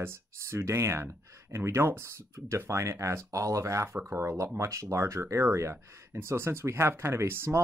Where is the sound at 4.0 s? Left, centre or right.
Right.